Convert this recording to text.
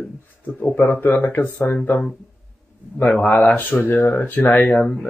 Tehát operatőrnek ez szerintem nagyon hálás, hogy csinálj ilyen.